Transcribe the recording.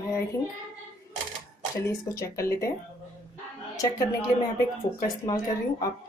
है I think. चलिए इसको चेक कर लेते हैं। चेक करने के लिए मैं यहाँ पे एक फोक का इस्तेमाल कर रही हूँ, आप।